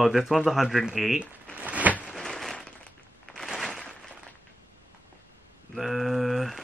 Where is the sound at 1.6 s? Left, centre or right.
Right.